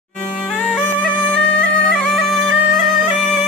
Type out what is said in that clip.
(no speech)